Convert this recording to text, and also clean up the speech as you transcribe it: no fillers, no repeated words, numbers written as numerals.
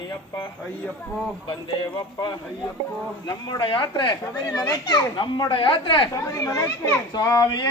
ಅಯ್ಯಪ್ಪ. ಅಯ್ಯಪ್ಪೋ. ಬಂದೇವಪ್ಪ. ಅಯ್ಯಪ್ಪೋ. ನಮ್ಮಡ ಯಾತ್ರೆ. ಶಬರಿಮಲಕ್ಕೆ. ನಮ್ಮಡ ಯಾತ್ರೆ. ಶಬರಿಮಲಕ್ಕೆ. ಸ್ವಾಮಿಯೇ.